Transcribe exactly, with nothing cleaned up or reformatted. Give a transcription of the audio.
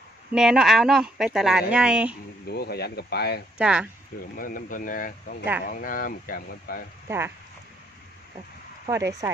แน่เนาะเอาเนาะไปตลาดใหญ่ ดูขยันกับไป จ้ะ คือมันน้ำเพิ่นแน่ต้อง จ้ะ ของน้ำแก้มกันไป จ้ะก็พอได้ใส่